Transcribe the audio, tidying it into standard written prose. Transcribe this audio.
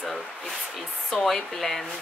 It's a soy blend.